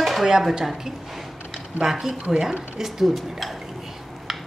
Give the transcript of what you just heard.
खोया बचा के बाकी खोया इस दूध में डाल देंगे।